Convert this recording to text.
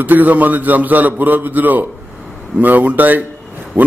వృత్తికి సంబంధించిన అంశాలు పురోభివృద్ధిలో ఉంటాయి.